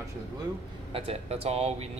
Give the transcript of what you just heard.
Much of the glue. That's it. That's all we need.